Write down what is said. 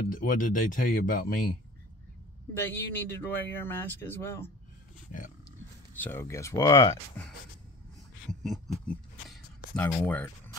What did they tell you about me? That you needed to wear your mask as well. Yeah. So guess what? Not gonna wear it.